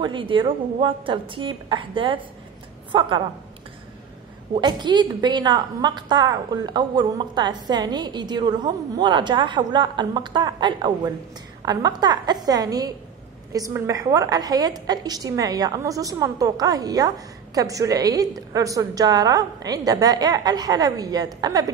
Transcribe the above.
اللي يديروه هو ترتيب أحداث فقرة، وأكيد بين مقطع الأول والمقطع الثاني يديروا لهم مراجعة حول المقطع الأول. المقطع الثاني اسم المحور الحياة الاجتماعية. النصوص المنطوقة هي كبش العيد، عرس الجارة، عند بائع الحلويات. أما.